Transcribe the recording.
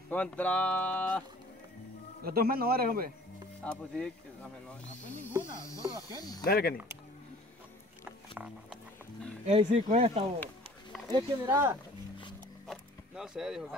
Contra los dos menores, hombre. Ah, pues sí, que los menores. Ah, pues ninguna, solo la Kenny. Dale, Kenny. Ey, sí cuesta, vos. Es que mira. No sé, dijo.